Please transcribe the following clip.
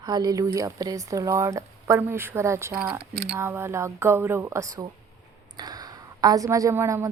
Hallelujah, praise the Lord. परमेश्वराच्या नावाला गौरव असो. आज माझ्या मनामध्ये.